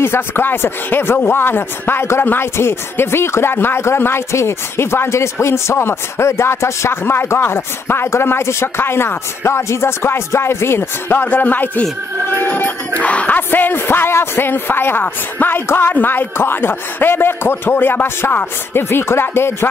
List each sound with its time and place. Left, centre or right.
0.0 s speech: left
2.5 s speech: left
7.1 s speech: left
11.2 s speech: left
13.0 s speech: left
13.5 s speech: left